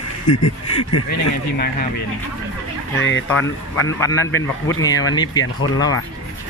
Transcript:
เฮ้ยยังไงพี่มาร์คฮาเวน เฮ้ยตอนวันนั้นเป็นบักวุฒไงวันนี้เปลี่ยนคนแล้วอ่ะ